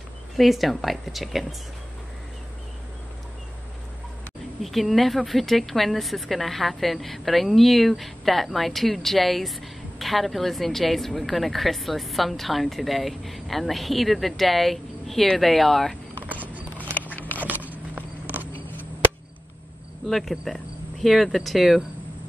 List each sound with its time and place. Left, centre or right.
0.4 s a woman's voice: centre
4.6 s a woman's voice: centre
16.2 s a sound: right
17.1 s biting: left
17.5 s a sound: right
20.1 s a woman's voice: centre